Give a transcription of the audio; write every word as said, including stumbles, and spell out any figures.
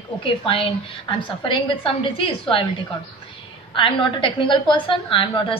Okay, fine, I'm suffering with some disease, so I will take out. I'm not a technical person, I'm not a